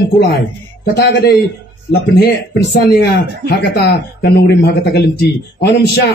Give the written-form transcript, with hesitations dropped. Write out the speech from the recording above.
Kulai. Kata ka dei la pynheh pynsan ïa nga ha kata ka nongrim, ha kata ka lynti. Yn ym shah.